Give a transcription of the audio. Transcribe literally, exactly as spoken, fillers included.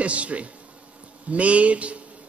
History made.